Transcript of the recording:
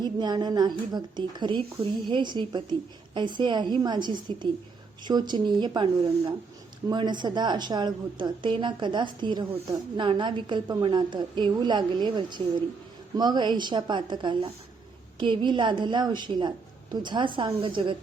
ज्ञान नाही भक्ती, खरी खुरी हे श्रीपती, ऐसे आहे माझी स्थिती शोचनीय पांडुरंगा. मन सदा अशाळभूत, ते ना कदा स्थिर होत, नाना विकल्प मनात येऊ लागले वरचेवरी. मग ऐशा पातकाला केवी लाधला वशिला, तुझा सांग जगत.